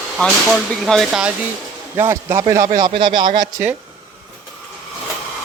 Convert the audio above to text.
আনকমপ্লিটভাবে কাজটি জাস্ট ধাপে ধাপে ধাপে ধাপে আগাচ্ছে।